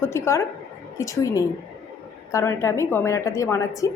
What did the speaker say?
ক্ষতিকারক কিছুই নেই, কারণ এটা আমি গমের আটা দিয়ে বানাচ্ছি।